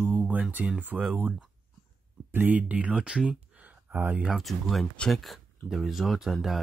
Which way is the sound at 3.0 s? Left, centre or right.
Centre.